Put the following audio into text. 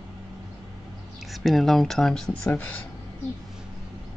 It's been a long time since I've